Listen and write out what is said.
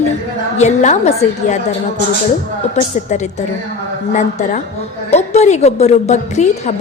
ಎಲ್ಲ ಮಸೀದಿಯ ಧರ್ಮಗುರುಗಳು ಉಪಸ್ಥಿತರಿದ್ದರು. ನಂತರ ಒಬ್ಬರಿಗೊಬ್ಬರು ಬಕ್ರೀದ್ ಹಬ್ಬ.